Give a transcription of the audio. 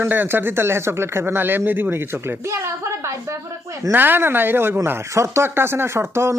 Answer দিতে তাহলে chocolate খাইবে, নাহলে এমনি দিব নাকি চকলেট? বিয়ালা পরে বাইট বা পরে কই। না না না, এটা হইব না, শর্ত একটা আছে না, শর্ত।